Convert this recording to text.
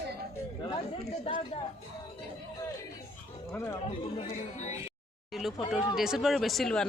দিলোঁ ফটো, ড্ৰেছত বাৰু বেছি লোৱা।